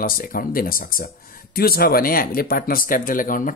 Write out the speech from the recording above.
लस एकाउन्ट दिन सक्छ। त्यो छ भने हामीले पार्टनर्स क्यापिटल एकाउन्टमा।